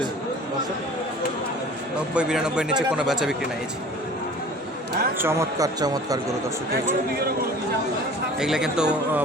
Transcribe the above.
দর্শক, 90-92 নিচে কোনো বেচা বিক্রি নাই। এই যে চমৎকার চমৎকার গরু দর্শক, এই যে। এগুলা কিন্তু।